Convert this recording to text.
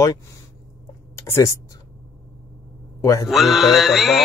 Syst 1 2 3 4.